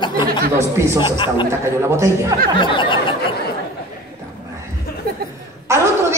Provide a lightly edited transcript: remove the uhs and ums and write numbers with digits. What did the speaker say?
22 pisos, hasta ahorita cayó la botella. Al otro